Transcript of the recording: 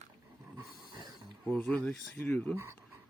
Bozo eksik gidiyordu.